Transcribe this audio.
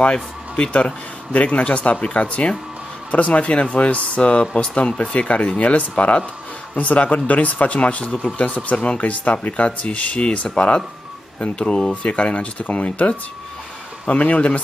Live, Twitter, direct în această aplicație, fără să mai fie nevoie să postăm pe fiecare din ele separat. Însă dacă dorim să facem acest lucru, putem să observăm că există aplicații și separat pentru fiecare din aceste comunități. Meniul de